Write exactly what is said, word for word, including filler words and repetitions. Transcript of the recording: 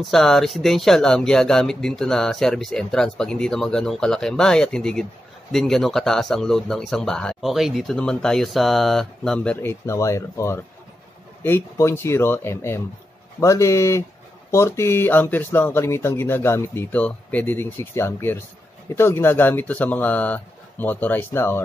Sa residential, um, ginagamit din to na service entrance pag hindi naman ganun kalaki ang bahay at hindi din ganun kataas ang load ng isang bahay. Okay, dito naman tayo sa number eight na wire or eight point zero millimeter. Bale, forty amperes lang ang kalimitang ginagamit dito. Pwede ding sixty amperes. Ito, ginagamit to sa mga motorized na or